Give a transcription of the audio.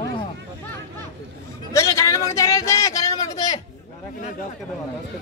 They they, 11 number they, they, 11 number they.